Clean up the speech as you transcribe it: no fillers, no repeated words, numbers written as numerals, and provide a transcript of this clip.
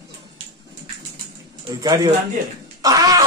Vicario. Bandiere.